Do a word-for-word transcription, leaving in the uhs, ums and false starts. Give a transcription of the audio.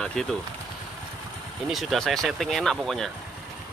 Gitu. Ini sudah saya setting enak pokoknya.